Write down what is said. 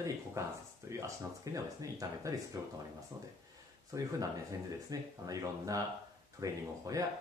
り、股関節という足の付け根をですね、痛めたりすることもありますので、そういうふうな目線でですね、いろんなトレーニング方法や